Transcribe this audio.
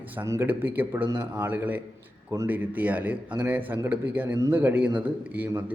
സംഘടിപ്പിക്കപ്പെടുന്ന ആളുകളെ കൊണ്ടിരുത്തിയാൽ അങ്ങനെ സംഘടിപ്പിക്കാൻ ഇന്ന് കഴിയുന്നത് ഈ.